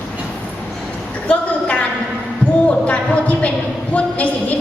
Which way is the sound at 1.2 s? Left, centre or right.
Left.